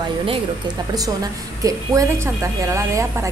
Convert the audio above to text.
Caballo Negro, que es la persona que puede chantajear a la DEA para